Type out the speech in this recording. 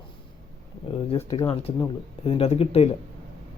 ഇത് ജസ്റ്റ് കാണിച്ചെന്നേ ഉള്ളൂ, ഇതിന്റെ അത് കിട്ടില്ല.